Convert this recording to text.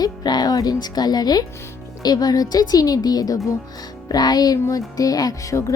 প্রায় অরেঞ্জ কালারের। এবার হচ্ছে চিনি দিয়ে দেবো। প্রায় এর মধ্যে 100 গ্রাম।